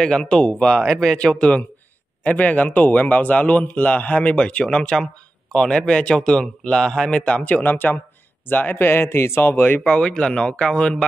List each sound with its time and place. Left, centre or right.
0.0 s a man's voice: centre; by 9.8 s left
9.8 s speech: centre